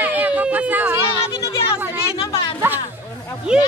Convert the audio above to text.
Koko sawa. Vindu vyosi vino mbanda.